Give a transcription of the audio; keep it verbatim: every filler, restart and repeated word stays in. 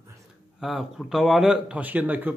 Ha, Qurtavani Toshkentda ko'p.